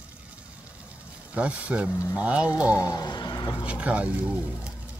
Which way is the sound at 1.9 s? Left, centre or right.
Left.